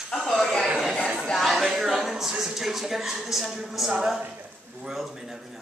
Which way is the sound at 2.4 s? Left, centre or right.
Centre.